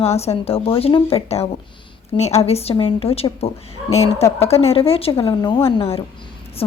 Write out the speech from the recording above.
వాసంతో భోజనం పెట్టావు. నీ అభిష్టమేంటో చెప్పు, నేను తప్పక నెరవేర్చగలను అన్నారు.